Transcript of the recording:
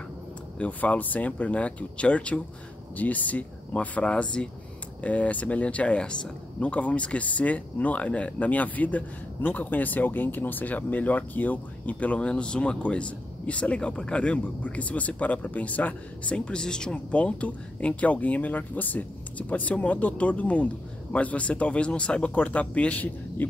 Eu falo sempre, né, que o Churchill disse uma frase semelhante a essa. Nunca vou me esquecer, na minha vida, nunca conheci alguém que não seja melhor que eu em pelo menos uma coisa. Isso é legal pra caramba, porque se você parar pra pensar, sempre existe um ponto em que alguém é melhor que você. Você pode ser o maior doutor do mundo, mas você talvez não saiba cortar peixe.